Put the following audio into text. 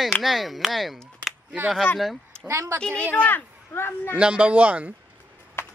Name, name, name. You don't have name? Number one.